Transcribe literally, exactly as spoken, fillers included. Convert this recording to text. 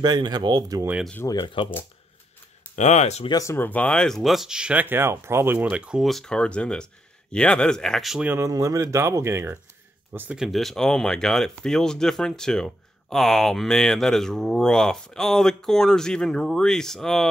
Bad you didn't have all the dual lands. You only got a couple. All right, so we got some revised. Let's check out probably one of the coolest cards in this. Yeah, that is actually an unlimited Doppelganger. What's the condition? Oh my god, it feels different too. Oh man, that is rough. Oh, the corner's even crease. Oh.